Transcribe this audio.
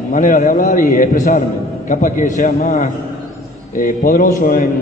Manera de hablar y expresarme. Capaz que sea más poderoso en